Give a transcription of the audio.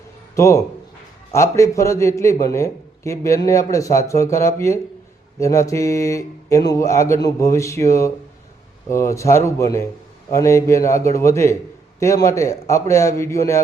તો આપણી ફરજ એટલી બને કે બેનને આપણે સાથ સહકાર આપીએ, એનાથી એનું આગળનું ભવિષ્ય સારું બને અને એ બેન આગળ વધે. તે માટે આપણે આ વિડીયોને.